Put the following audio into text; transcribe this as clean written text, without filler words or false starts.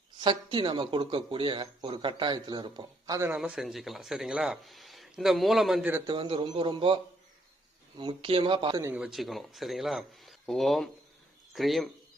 சக்தி நம்ம கொடுக்கக்கூடிய ஒரு கட்டாயத்தில் இருப்போம். அதை நாம செஞ்சுக்கலாம். சரிங்களா? இந்த மூல மந்திரத்தை வந்து ரொம்ப ரொம்ப முக்கியமாக பார்த்து நீங்கள் வச்சுக்கணும். சரிங்களா? ஓம் கிரீம்.